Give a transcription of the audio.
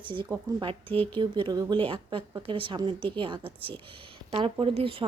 যে কখন বাড়ি থেকে কেউ বেরোবে বলে এক পা এক পা করে সামনের দিকে আগাচ্ছে। তারপরের দিন।